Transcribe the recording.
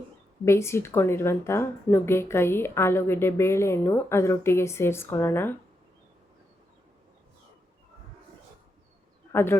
ಬೇಯಿಸಿಟ್ಕೊಂಡಿರುವಂಥ ನುಗ್ಗೆಕಾಯಿ, ಆಲೂಗೆಡ್ಡೆ ಬೇಳೆಯನ್ನು ಅದರೊಟ್ಟಿಗೆ ಸೇರಿಸ್ಕೊಳ್ಳೋಣ. ಅದರ.